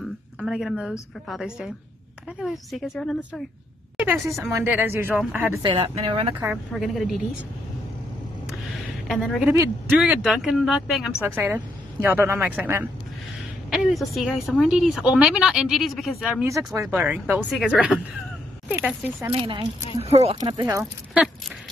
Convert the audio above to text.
I'm gonna get him those for Father's Day. Anyways, we'll see you guys around in the store. Hey besties, I'm winded as usual. I had to say that. Anyway, we're in the car. We're gonna go to Dee Dee's. And then we're gonna be doing a Dunkin' mukbang. I'm so excited. Y'all don't know my excitement. Anyways, we'll see you guys somewhere in Dee Dee's. Well, maybe not in Dee Dee's because our music's always blurring, but we'll see you guys around. Hey besties, Sammy and I. We're walking up the hill.